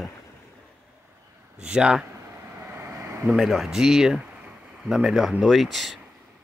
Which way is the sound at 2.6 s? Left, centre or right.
Right.